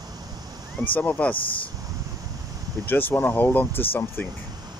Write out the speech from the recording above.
And some of us, we just want to hold on to something.